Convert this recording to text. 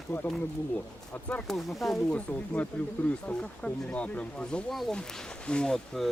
Там не було. А церква знаходилася от метрів 300 в тому напрямку за валом. От,